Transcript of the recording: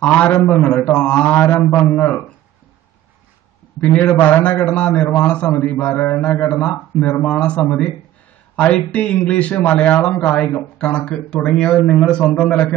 ആരംഭങ്ങൾ കേട്ടോ, ആരംഭങ്ങൾ. പിന്നീട് ഭരണഘടനാ നിർമ്മാണ സമിതി, ഭരണഘടനാ നിർമ്മാണ സമിതി, IT, English, Malayalam, കായികം, കണക്ക് തുടങ്ങിയവ നിങ്ങൾ സ്വന്തം നിലക്ക്.